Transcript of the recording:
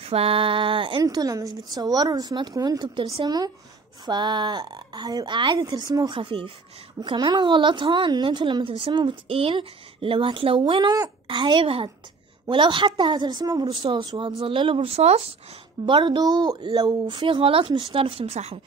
فانتوا لو مش بتصوروا رسوماتكم وانتوا بترسموا فهيبقى عادي ترسموا خفيف. وكمان غلطها ان انتوا لما ترسموا بتقيل لو هتلونه هيبهت، ولو حتى هترسمه برصاص وهتظلله برصاص برضو لو في غلط مش هتعرف تمسحه.